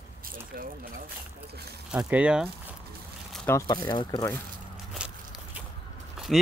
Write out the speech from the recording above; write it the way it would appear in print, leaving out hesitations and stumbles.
Aquella. Estamos para allá a ver qué rollo.